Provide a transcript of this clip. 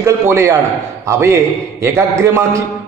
പോലെയാണ്. അവയെ ഏകാഗ്രമാക്കി.